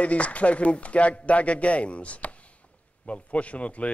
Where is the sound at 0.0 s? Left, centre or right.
Left.